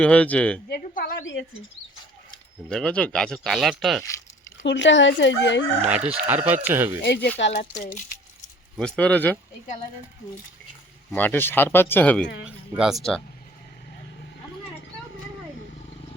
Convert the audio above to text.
হয়েছে। জেঠু পালা দিয়েছে। দেখেছো গাছের কালারটা? ফুলটা হয়েছে ওই যে, মাটি সার পাচ্ছে হবে। এই যে কালারটা, বুঝতে পেরেছো? এই কালারের ফুল। মাটির সার পাচ্ছে হবে গাছটা। এখন একটাও বের হয়নি।